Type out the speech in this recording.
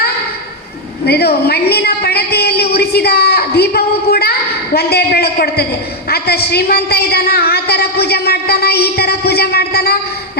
ಇದು ಮಣ್ಣಿನ ಪಣತೆಯಲ್ಲಿ ಉರಿಸಿದ ದೀಪವೂ ಕೂಡ ಒಂದೇ ಬೆಳಕು ಕೊಡ್ತದೆ. ಆತ ಶ್ರೀಮಂತ ಇದ್ದಾನ, ಆ ಥರ ಪೂಜೆ ಮಾಡ್ತಾನ, ಈ ಥರ ಪೂಜೆ ಮಾಡ್ತಾನ.